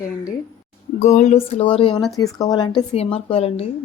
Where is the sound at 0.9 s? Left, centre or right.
Left.